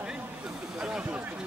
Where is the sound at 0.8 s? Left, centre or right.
Centre.